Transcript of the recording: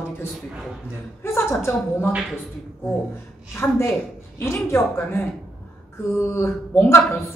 될 수도 있고 네. 회사 자체가 보호막이 될 수도 있고 한데 1인 기업가는 그 뭔가 변수.